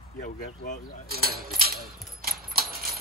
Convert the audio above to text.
Yeah, we got, well, I have to cut out.